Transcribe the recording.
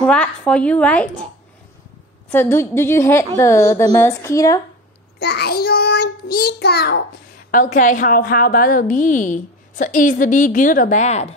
Grass for you, right? Yeah. So do you hate the mosquito? I don't want bee. Okay, how about the bee? So is the bee good or bad?